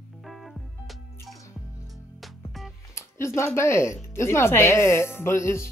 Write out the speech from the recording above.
It's not bad. It's not bad, but it's.